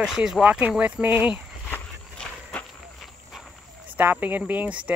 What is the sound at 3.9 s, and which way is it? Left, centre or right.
Speech, right.